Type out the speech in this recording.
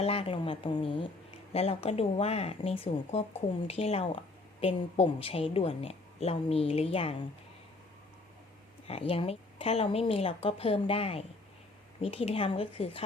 ลากลงมาตรงนี้ แล้วเราก็ดูว่าในศูนย์ควบคุมที่เราเป็นปุ่มใช้ด่วนเนี่ย เรามีหรือยัง ยังไม่ถ้าเราไม่มีเราก็เพิ่มได้ วิธีทำก็คือเข้า